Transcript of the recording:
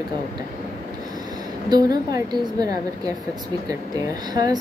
का होता है। दोनों पार्टीज़ बराबर के एफर्ट्स भी करते हैं। हाँ।